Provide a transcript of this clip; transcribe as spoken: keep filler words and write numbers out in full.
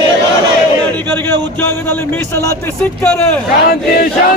ಕನ್ನಡಿಗರಿಗೆ ಉದ್ಯೋಗದಲ್ಲಿ ಮೀಸಲಾತಿ ಸಿಕ್ಕರೆ. ಶಾಂತಿ.